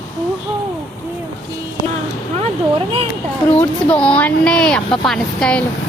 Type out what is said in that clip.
ఓహో, okay okay. దూరమే అంట. ఫ్రూట్స్ బాగున్నాయి. అబ్బా, పనసకాయలు.